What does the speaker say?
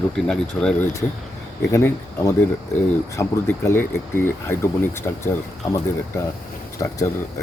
রোডটি নাগিছড়ায় রয়েছে। এখানে আমাদের সাম্প্রতিককালে একটি হাইড্রোপনিক স্ট্রাকচার, আমাদের একটা স্ট্রাকচার।